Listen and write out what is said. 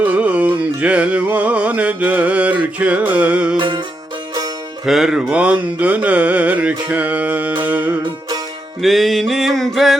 Celvan ederken, pervan dönerken, neynim.